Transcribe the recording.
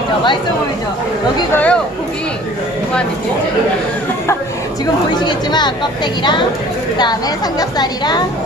맛있어 보이죠? 여기가요, 고기 무한리필. 지금 보이시겠지만 껍데기랑 그다음에 삼겹살이랑.